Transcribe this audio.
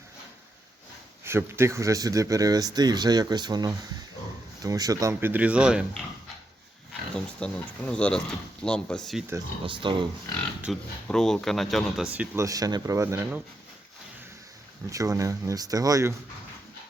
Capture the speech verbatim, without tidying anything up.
Щоб тих вже сюди перевести і вже якось воно. Тому що там підрізаємо. Там станочку. Ну, зараз тут лампа світить, оставив. Тут проволока натягнута, світло ще не проведене. Ну, нічого не, не встигаю.